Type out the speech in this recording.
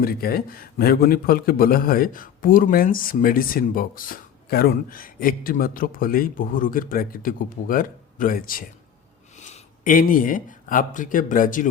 আমেরিকায় মেহগনি ফলকে বলা হয় poor man's medicine box, কারণ একটি মাত্র ফলেই বহু রোগের প্রাকৃতিক উপকার রয়েছে। এ নিয়ে আফ্রিকা, ব্রাজিল।